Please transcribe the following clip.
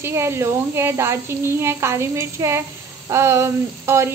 है, लौंग है, दालचीनी है, काली मिर्च है और।